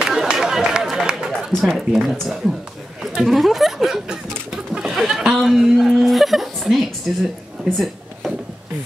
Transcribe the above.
It's right at the end, that's it. What's next? Is it?